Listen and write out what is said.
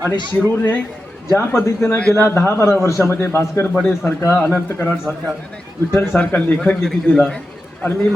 आणि शिरूरने ज्या पद्धतीनं गेल्या 10-12 वर्षामध्ये भास्कर बडेसारखा, अनंत कराडसारखा, विठ्ठलसारखा लेखक इथे दिला आणि मी.